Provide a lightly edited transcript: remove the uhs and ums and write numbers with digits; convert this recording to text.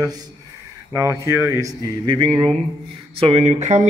Now here is the living room. So when you come